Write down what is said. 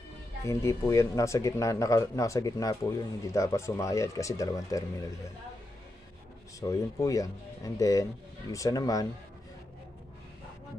Hindi po yan, nasa gitna po yun, hindi dapat sumayad kasi dalawang terminal yan. So, yun po yan. And then, yung isa naman,